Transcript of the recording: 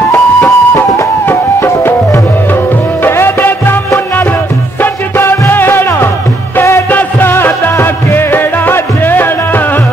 तेरे दम नाल सजदा वेड़ा, तेरा सादा केड़ा जेड़ा।